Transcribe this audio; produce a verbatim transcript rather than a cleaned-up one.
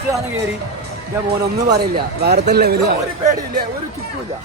സാധനം കയറി ഞാൻ മോനൊന്നും പറയില്ല, വേറെ ലെവല്. ഒരു പേടിയില്ല, ഒരു ചുറ്റുമില്ല.